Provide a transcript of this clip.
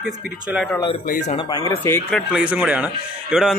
Spiritual ആയിട്ടുള്ള ഒരു place ആണ്, ഭയങ്കര സേക്രഡ് പ്ലേസും കൂടെയാണ്. ഇവിടെ വന്ന്.